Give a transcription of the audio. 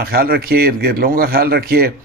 ख्याल रखिए, इर्द गिर्द लोगों का ख्याल रखिए।